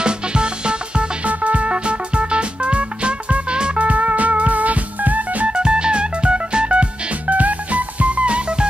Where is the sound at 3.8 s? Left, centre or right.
Right.